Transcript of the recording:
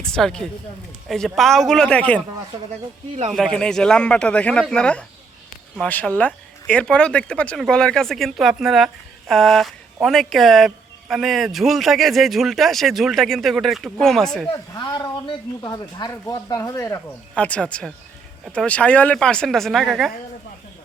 আর কি। এই যে পাগুলো দেখেন, বাচ্চাটা দেখো কি লম্বা। দেখেন এই যে লাম্বাটা দেখেন আপনারা, মাশাল্লাহ। এরপরেও দেখতে পাচ্ছেন গলার কাছে কিন্তু আপনারা অনেক মানে ঝুল থাকে, যে ঝুলটা সেই ঝুলটা কিন্তু এগুলোর একটু কম আছে। এটা ঘাড় অনেক মোটা হবে, ঘাড়ের গদ্দান হবে এরকম। আচ্ছা আচ্ছা, তবে শাহিওয়ালের পার্সেন্ট আছে না কাকা?